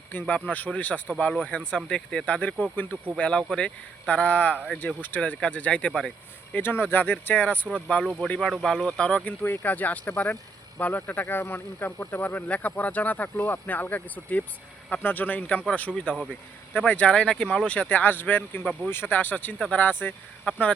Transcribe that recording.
কিংবা আপনার শরীর স্বাস্থ্য ভালো, হ্যান্ডসাম দেখতে, তাদেরকেও কিন্তু খুব অ্যালাউ করে, তারা যে হোস্টেলের কাজে যাইতে পারে। এই জন্য যাদের চেহারা সুরত ভালো, বডি বাড়ু ভালো, তারাও কিন্তু এই কাজে আসতে পারেন, ভালো একটা টাকা ইনকাম করতে পারবেন। লেখাপড়া জানা থাকলেও আপনি আলগা কিছু টিপস আপনার জন্য ইনকাম করার সুবিধা হবে। তাই ভাই, যারাই নাকি মালয়েশিয়াতে আসবেন কিংবা ভবিষ্যতে আসার চিন্তাধারা আছে, আপনারা।